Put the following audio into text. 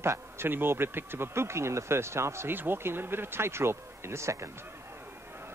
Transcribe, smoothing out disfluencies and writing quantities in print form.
Tony Mowbray picked up a booking in the first half, so he's walking a little bit of a tightrope in the second.